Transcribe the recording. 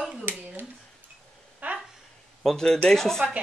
Want deze.